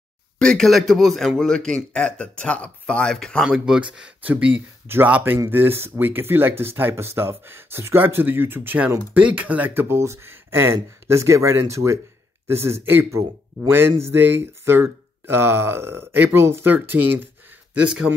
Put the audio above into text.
Big Collectibles, and we're looking at the top 5 comic books to be dropping this week. If you like this type of stuff, subscribe to the YouTube channel, Big Collectibles, and let's get right into it. This is April, Wednesday, April 13th. This coming